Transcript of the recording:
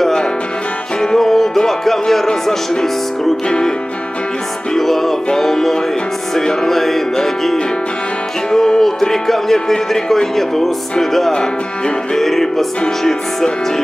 Кинул два камня, разошлись круги, и сбила волной с верной ноги. Кинул три камня, перед рекой нету стыда, и в дверь постучится.